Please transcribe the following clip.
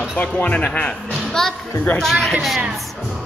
Buck 1.5. Buck Congratulations.